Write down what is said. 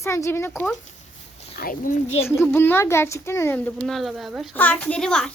Sen cebine koy. Ay, bunu cebime. Çünkü bunlar gerçekten önemli. Bunlarla beraber. Harfleri var.